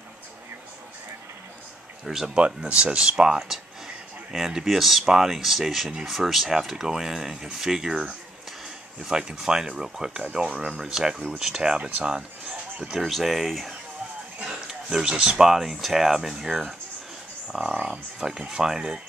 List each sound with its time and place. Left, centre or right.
2.0 s speech: centre
2.3 s speech: right
3.3 s a sound: centre
4.6 s speech: centre
11.6 s speech: right
13.2 s speech: centre
14.9 s speech: centre
15.5 s speech: centre
16.4 s speech: centre
17.5 s speech: centre